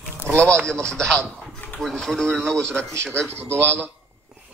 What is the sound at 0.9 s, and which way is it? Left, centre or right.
A man's voice, centre.